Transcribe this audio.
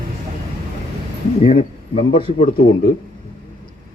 ഇങ്ങനെ മെമ്പർഷിപ്പ് എടുത്തുകൊണ്ട്.